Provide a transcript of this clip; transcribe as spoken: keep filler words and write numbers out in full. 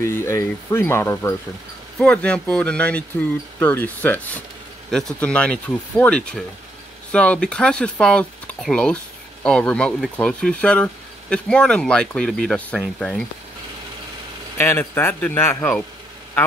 Be a free model version. For example, the ninety-two thirty-six. This is the ninety-two forty-two. So because it falls close or remotely close to each other, it's more than likely to be the same thing. And if that did not help, I